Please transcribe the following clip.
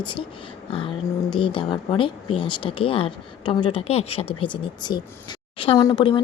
আর নুন দিয়ে দেওয়ার পরে পেঁয়াজটাকে আর টমেটোটাকে একসাথে ভেজে নিচ্ছি। সামান্য পরিমাণে।